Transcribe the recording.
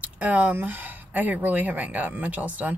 I really haven't got much else done.